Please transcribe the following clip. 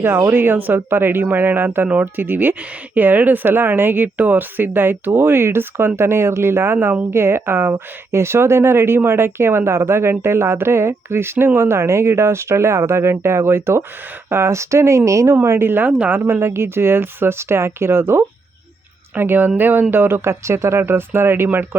ಈಗ ಅವರಿಗೆ ಒಂದು ಸ್ವಲ್ಪ ರೆಡಿ ಮಾಡೋಣ ಅಂತ ನೋಡ್ತಿದ್ದೀವಿ. ಎರಡು ಸಲ ಹಣೆಗಿಟ್ಟು ಒರೆಸಿದ್ದಾಯಿತು, ಇಡಿಸ್ಕೊತಾನೆ ಇರಲಿಲ್ಲ. ನಮಗೆ ಯಶೋದೆನ ರೆಡಿ ಮಾಡೋಕ್ಕೆ ಒಂದು ಅರ್ಧ ಗಂಟೆಲಾದರೆ ಕೃಷ್ಣಂಗೆ ಒಂದು ಹಣೆಗಿಡೋ ಅಷ್ಟರಲ್ಲೇ ಅರ್ಧ ಗಂಟೆ ಆಗೋಯ್ತು. ಅಷ್ಟೇ, ಇನ್ನೇನು ಮಾಡಿಲ್ಲ. ನಾರ್ಮಲಾಗಿ ಜ್ಯುವೆಲ್ಸ್ ಅಷ್ಟೇ ಹಾಕಿರೋದು. ಹಾಗೆ ಒಂದೇ ಒಂದು ಅವರು ಕಚ್ಚೆ ಥರ ಡ್ರೆಸ್ನ ರೆಡಿ ಮಾಡ್ಕೊಂಡು.